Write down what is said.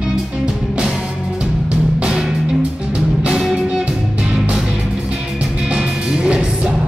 Mesa.